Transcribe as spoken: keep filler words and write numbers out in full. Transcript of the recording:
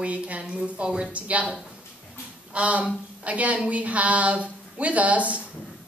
We can move forward together. Um, again, we have with us